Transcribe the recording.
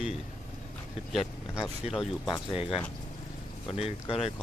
17 นะครับ ที่เราอยู่ปากเซกัน วันนี้ก็ได้ขอ